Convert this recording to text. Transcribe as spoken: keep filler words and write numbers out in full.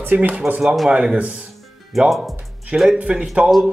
Ziemlich was Langweiliges. Ja, Gillette finde ich toll.